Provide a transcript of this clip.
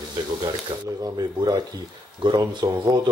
Jednego garnka. Zalewamy buraki gorącą wodą.